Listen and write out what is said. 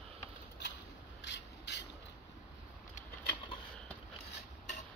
(no speech)